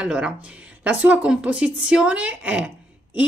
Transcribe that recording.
Allora, la sua composizione è